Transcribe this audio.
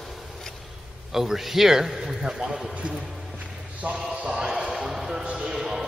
Over here, we have one of the two soft size 1/3 scale models.